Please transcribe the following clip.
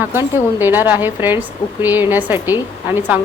झाकण ठेवून देणार आहे फ्रेंड्स उकळी येण्यासाठी आणि चांगलं.